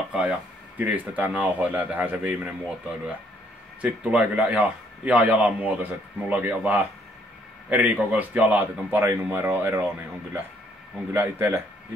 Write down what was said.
Ja kiristetään nauhoilla ja tehdään se viimeinen muotoilu. Ja sitten tulee kyllä ihan jalan muotoiset. Mullakin on vähän eri kokoiset jalat, että on pari numeroa eroa, niin on kyllä itselle.